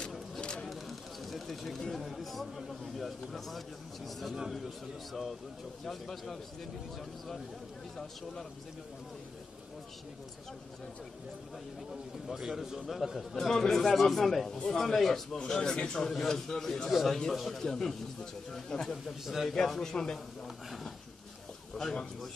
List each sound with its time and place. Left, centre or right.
0.4 s a sound: centre
0.7 s a sound: centre
2.0 s a man's voice: centre
11.9 s a man's voice: centre
14.6 s a man's voice: centre
14.9 s speech: centre
15.3 s a man's voice: centre
19.2 s speech: centre
19.5 s a man's voice: centre
21.7 s a man's voice: centre